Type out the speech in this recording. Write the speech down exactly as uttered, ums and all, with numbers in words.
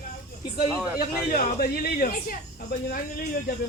એક એક લઈ લો, આ બાજુ લઈ લો, આ બાજુ નાની લઈ લો.